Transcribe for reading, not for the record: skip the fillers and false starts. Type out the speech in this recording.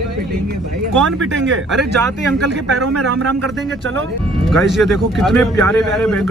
कौन पिटेंगे? अरे जाते अंकल के पैरों में राम राम कर देंगे। चलो गाइस ये देखो कितने प्यारे प्यारे।